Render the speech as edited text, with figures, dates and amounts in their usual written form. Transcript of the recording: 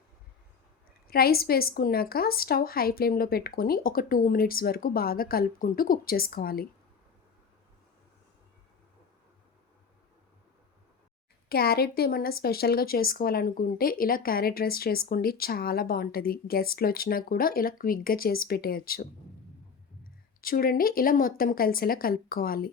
Rice వేసుకున్నాక stove high ఫ్లేమ్లో పెట్టుకొని ఒక 2 మినిట్స్ వరకు బాగా కలుపుకుంటూ కుక్ చేసుకోవాలి. క్యారెట్ ఏమన్నా స్పెషల్గా చేసుకోవాలనుకుంటే ఇలా క్యారెట్ రైస్ చేసుకోండి, చాలా బాగుంటుంది. గెస్ట్లు వచ్చినా కూడా ఇలా క్విక్గా చేసి పెట్టేయచ్చు. చూడండి, ఇలా మొత్తం కలిసేలా కలుపుకోవాలి.